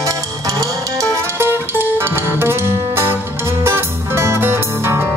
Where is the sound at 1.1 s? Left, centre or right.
Right.